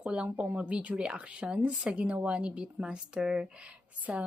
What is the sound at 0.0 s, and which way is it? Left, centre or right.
Speech, right.